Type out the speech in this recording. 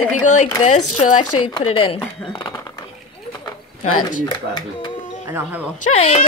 If you go like this, she'll actually put it in. What? I don't have a triangle.